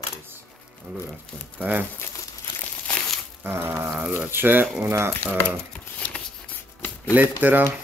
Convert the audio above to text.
Allora, aspetta, eh. Ah, allora c'è una lettera.